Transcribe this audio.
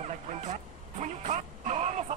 When you come normal.